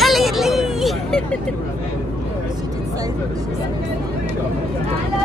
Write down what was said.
Elliot Lee! She did say.